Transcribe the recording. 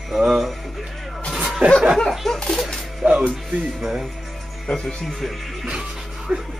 That was deep, man. That's what she said.